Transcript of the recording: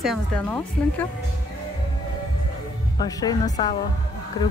Visiems dienos linkiu. Aš einu savo.